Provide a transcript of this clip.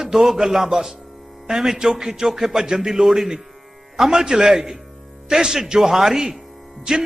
دو گلاں بس، ایویں چوکھے چوکھے بھجن دی لوڑ ہی نہیں، عمل چ لے آئیے۔ تس جہاری۔